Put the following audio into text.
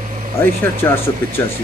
Eicher 485।